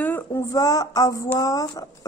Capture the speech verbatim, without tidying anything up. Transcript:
On va avoir...